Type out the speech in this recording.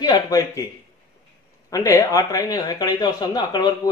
అటువైపుకి, అంటే ఆ ట్రైన్ ఎక్కడైతే వస్తుందో అక్కడ వరకు.